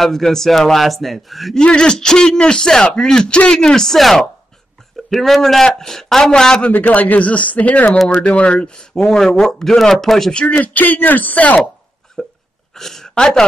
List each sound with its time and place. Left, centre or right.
0.0 s a man's voice: centre
1.6 s speech: left
3.3 s speech: left
3.5 s a man's voice: centre
6.7 s speech: left
8.5 s a man's voice: centre
10.3 s speech: left
12.2 s hiccup: centre
12.7 s a sound: centre
13.1 s speech: centre